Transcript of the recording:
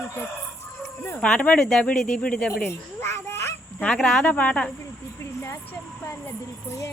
పాట పాడు. దబిడి దిబిడి దబిడి. నాకు రాదా పాట. నా చంపాల.